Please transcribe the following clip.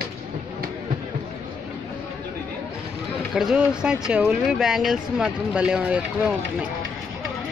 ఇక్కడ చూస్తే చెవులు బ్యాంగిల్స్ మాత్రం భలే ఎక్కువే ఉంటున్నాయి.